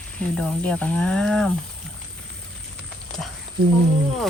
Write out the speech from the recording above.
อยู่ดอกเดียวก็งาม จ้ะ โอ้